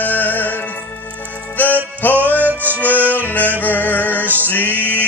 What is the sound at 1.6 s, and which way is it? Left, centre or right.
Music, left.